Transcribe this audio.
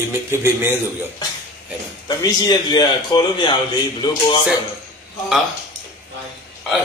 ဖေဖေမင်းဆိုပြီးတော့အဲ့ သမီးရှိတဲ့သူတွေကခေါ်လို့မရဘူးလေဘလို့ခေါ်ရမှာလဲ ဟာ။